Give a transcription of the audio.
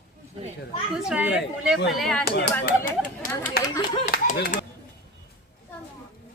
खुश रहे, फूले फले, आशीर्वाद मिले।